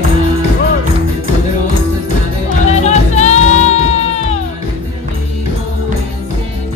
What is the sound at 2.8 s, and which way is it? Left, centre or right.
Music, left.